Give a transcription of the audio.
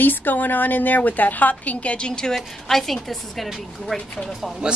Going on in there with that hot pink edging to it. I think this is going to be great for the fall.